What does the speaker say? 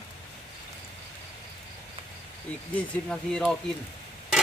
อีก 20 นาทีรอกิน